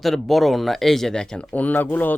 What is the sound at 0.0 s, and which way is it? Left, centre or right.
Speech, centre.